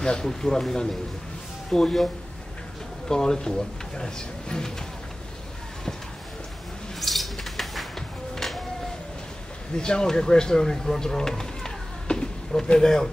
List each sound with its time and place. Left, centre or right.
0.2 s speech: centre
3.1 s speech: centre
7.0 s music: centre
9.8 s speech: centre